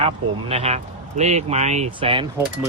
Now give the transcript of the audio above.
ครับผมนะฮะเลขไมล์160,000